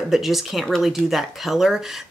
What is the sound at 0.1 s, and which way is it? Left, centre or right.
Speech, centre.